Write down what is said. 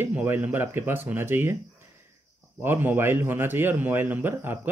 Mobile number आपके पास होना चाहिए और मोबाइल होना चाहिए और मोबाइल नंबर आपका।